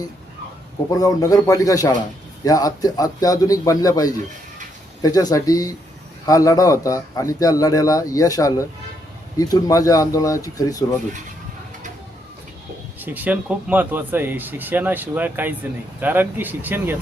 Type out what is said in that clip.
कोपरगाव नगरपालिका शाळा या अत्याधुनिक बनल्या पाहिजे, त्याच्यासाठी हा लढा होता आणि त्या लढ्याला यश आलं. इथून माझ्या आंदोलनाची खरी सुरुवात होती. शिक्षण खूप महत्त्वाचं आहे. शिक्षणाशिवाय काहीच नाही, कारण की शिक्षण घेतलं.